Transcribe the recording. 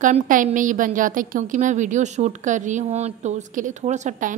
कम time में ये बन जाता है, क्योंकि मैं वीडियो शूट कर रही हूँ तो उसके लिए थोड़ा सा टाइम।